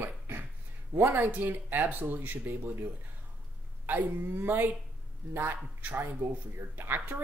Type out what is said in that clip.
119 absolutely should be able to do it. I might not try and go for your doctorate.